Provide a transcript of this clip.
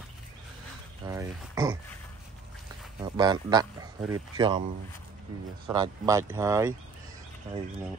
ហើយបានដាក់រៀបចំជាស្រេចបាច់ហើយ ហើយនឹង។